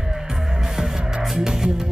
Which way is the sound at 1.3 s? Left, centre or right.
Right.